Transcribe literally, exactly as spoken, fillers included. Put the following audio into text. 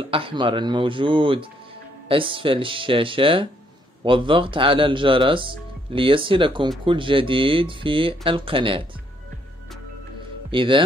الأحمر الموجود أسفل الشاشة والضغط على الجرس ليصلكم كل جديد في القناة. إذا.